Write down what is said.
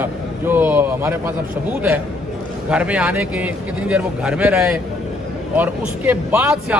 जो हमारे पास अब सबूत है घर में आने के, कितनी देर वो घर में रहे और उसके बाद से।